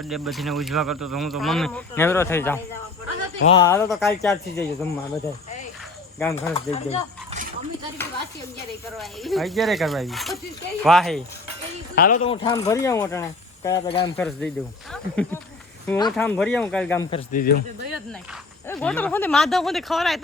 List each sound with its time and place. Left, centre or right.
0.1 s speech: centre
6.7 s speech: centre
9.0 s speech: centre
11.9 s speech: left
12.3 s speech: centre
14.2 s speech: centre
17.1 s speech: left
18.7 s speech: centre